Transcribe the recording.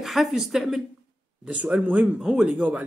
حافز تعمل؟ ده سؤال مهم هو اللي يجاوب عليه.